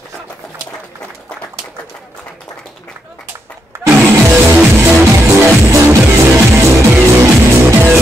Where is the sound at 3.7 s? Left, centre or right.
Right.